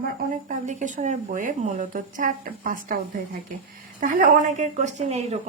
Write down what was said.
অনেক পাবলিকেশনের বইয়ে মূলত 4-5টা অধ্যায় থাকে। তাহলে অনেকের কোশ্চেন এইরকম।